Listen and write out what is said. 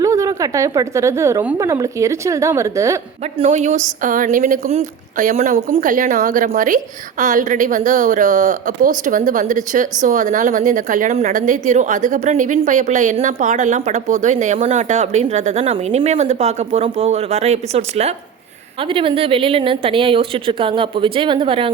இவ்வளோ தூரம் கட்டாயப்படுத்துறது ரொம்ப நம்மளுக்கு எரிச்சல் தான் வருது. But no use. நிவினுக்கும் யமுனாவுக்கும் கல்யாணம் ஆகிற மாதிரி ஆல்ரெடி வந்து ஒரு போஸ்ட் வந்து வந்துடுச்சு. ஸோ அதனால் வந்து இந்த கல்யாணம் நடந்தே தீரும். அதுக்கப்புறம் நிவின் பயப்பில் என்ன பாடெல்லாம் பட போதோ இந்த யமுனாட்ட அப்படின்றத தான் நம்ம இனிமேல் வந்து பார்க்க போகிறோம் வர எபிசோட்ஸில். காவிரி வந்து வெளியில நின்று தனியாக யோசிச்சுட்டு இருக்காங்க. அப்போ விஜய் வந்து வராங்க.